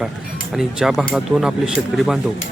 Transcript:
आणि ज्या भागातून आपले शेतकरी बांधव.